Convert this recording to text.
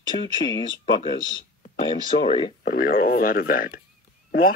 Two cheeseburgers. I am sorry, but we are all out of that. What?